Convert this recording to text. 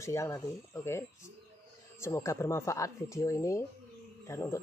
Siang nanti. Oke. Semoga bermanfaat video ini, dan untuk